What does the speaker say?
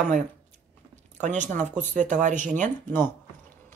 Мои, конечно, на вкус цвет товарища нет, но.